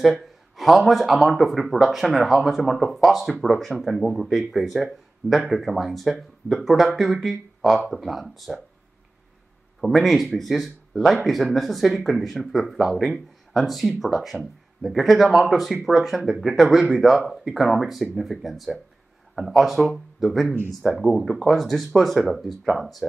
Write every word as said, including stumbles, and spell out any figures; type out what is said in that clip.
How much amount of reproduction and how much amount of fast reproduction can go to take place, that determines the productivity of the plants. For many species, light is a necessary condition for flowering and seed production. The greater the amount of seed production, the greater will be the economic significance. And also the winds that go to cause dispersal of these plants.